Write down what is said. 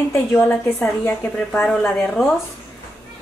Yo la quesadilla que preparo, la de arroz.